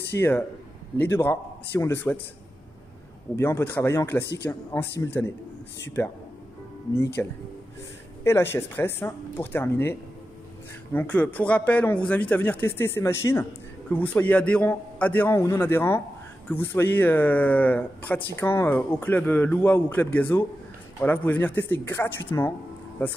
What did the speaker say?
Aussi les deux bras si on le souhaite. Ou bien on peut travailler en classique, en simultané. Super, nickel. Et la chest press pour terminer. Donc pour rappel, on vous invite à venir tester ces machines, que vous soyez adhérent ou non adhérent, que vous soyez pratiquant au club Loua ou au club Gazo. Voilà, vous pouvez venir tester gratuitement. Ça